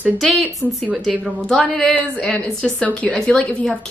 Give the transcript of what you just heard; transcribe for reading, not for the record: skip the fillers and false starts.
The dates and see what day of Ramadan it is, and it's just so cute. I feel like if you have